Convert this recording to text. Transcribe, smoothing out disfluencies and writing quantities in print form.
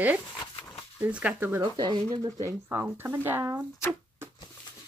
It's got the little thing and the thing phone coming down.